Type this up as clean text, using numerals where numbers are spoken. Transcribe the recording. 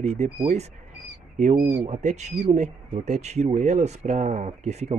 E depois eu até tiro, né? Eu até tiro elas porque fica